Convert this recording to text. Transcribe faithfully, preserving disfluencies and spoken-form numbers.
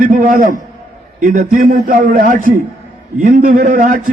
திரிபுவாதம், இந்த திமுக ஆட்சி இந்து விரோத ஆட்சி.